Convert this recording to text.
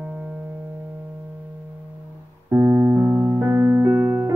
(no speech)